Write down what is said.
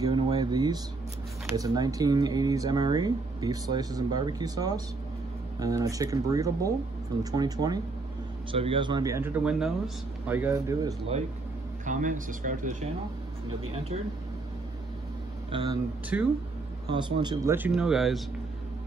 Giving away these. It's a 1980s MRE, beef slices and barbecue sauce, and then a chicken burrito bowl from 2020. So if you guys want to be entered to win those, all you gotta do is like, comment, and subscribe to the channel, and you'll be entered. And two, I also want to let you know, guys,